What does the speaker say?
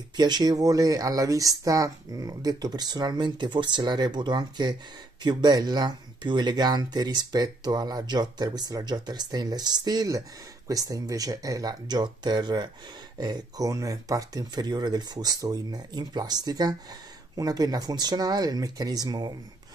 Piacevole alla vista, ho detto personalmente forse la reputo anche più bella, più elegante rispetto alla Jotter. Questa è la Jotter Stainless Steel, questa invece è la Jotter con parte inferiore del fusto in plastica. Una penna funzionale, il meccanismo